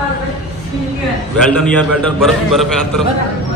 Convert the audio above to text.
Well done यार, well done. बर्फ ही बर्फ है हर तरफ।